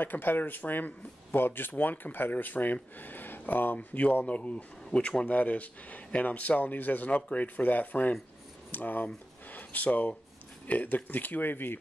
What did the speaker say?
My competitor's frame, well, just one competitor's frame. You all know which one that is, and I'm selling these as an upgrade for that frame. The QAV.